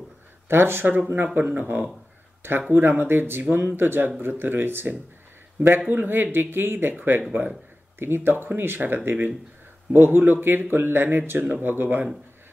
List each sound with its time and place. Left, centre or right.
0.5 s speech: right